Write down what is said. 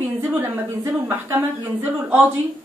بينزلوا لما بينزلوا المحكمة بينزلوا القاضي.